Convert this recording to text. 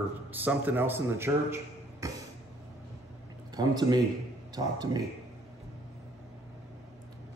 Something else in the church, come to me, talk to me.